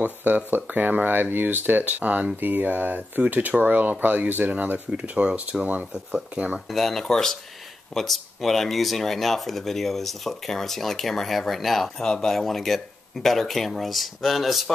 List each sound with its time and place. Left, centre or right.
0.0 s speech: right
6.7 s speech: centre